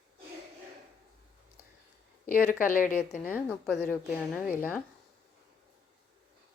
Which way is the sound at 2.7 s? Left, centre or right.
Left.